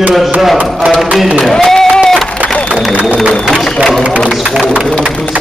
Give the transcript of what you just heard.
Раджан, Армения. And the winner of this bout with a score of